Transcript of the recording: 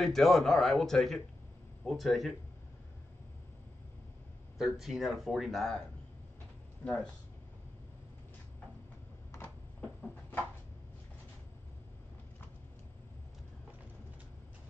Dillon, all right, we'll take it. We'll take it. 13 out of 49. Nice.